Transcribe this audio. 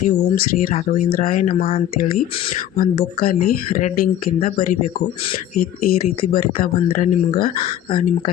ಓಂ ಶ್ರೀ ರಾಘವೇಂದ್ರಾಯ ನಮಃ ಅಂಥೇಳಿ ಒಂದು ಬುಕ್ಕಲ್ಲಿ ರೆಡ್ ಇಂಕಿಂದ ಬರಿಬೇಕು. ಈ ರೀತಿ ಬರಿತಾ ಬಂದ್ರೆ ನಿಮ್ಗೆ ನಿಮ್ಮ.